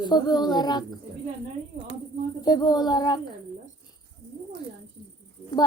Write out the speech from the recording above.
Fobi olarak Bilenler yiyor. Ama bizim arkadaşlar Febe olarak yerliler. Yiyorlar yani şimdi.